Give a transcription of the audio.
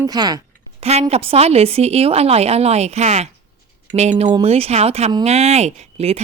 ค่ะ ทานกับซอสหรือซีอิ๊วอร่อยๆค่ะ เมนูมื้อเช้าทำง่าย หรือ